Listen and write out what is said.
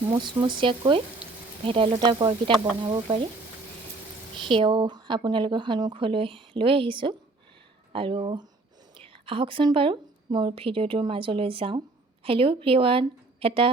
মুচমুচীয়াকৈ ভেদাইলতাৰ বৰকেইটা বনাব পাৰি, সেয়াও আপোনালোকৰ সন্মুখলৈ লৈ আহিছোঁ। আৰু আহকচোন বাৰু, মোৰ ভিডিঅ'টোৰ মাজলৈ যাওঁ। হেল্ল' এভৰিৱান, এটা।